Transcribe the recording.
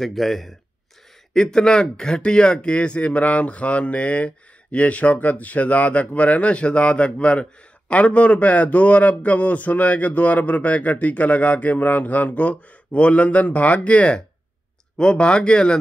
गए हैं। इतना घटिया केस इमरान खान ने, ये शौकत शहजाद अकबर है ना, शहजाद अकबर, अरबों रुपए, 2 अरब का वो सुना है कि 2 अरब रुपए का टीका लगा के इमरान खान को वो लंदन भाग गया है, वो भाग गया।